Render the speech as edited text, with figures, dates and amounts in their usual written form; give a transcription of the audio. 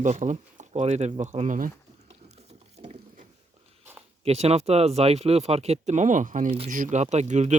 Bakalım. Bu araya da bir bakalım hemen. Geçen hafta zayıflığı fark ettim ama hani düşük, hatta güldüm.